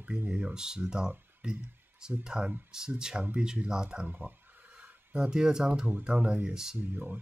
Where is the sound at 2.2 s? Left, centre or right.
Centre.